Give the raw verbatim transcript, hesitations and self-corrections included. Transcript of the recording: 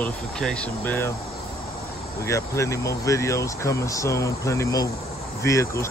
Notification bell. We got plenty more videos coming soon, plenty more vehicles.